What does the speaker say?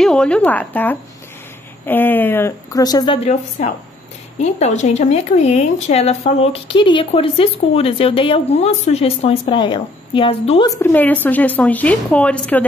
Olho lá, tá? Crochês da Dri Oficial. Então, gente, a minha cliente, ela falou que queria cores escuras. Eu dei algumas sugestões pra ela. E as duas primeiras sugestões de cores que eu dei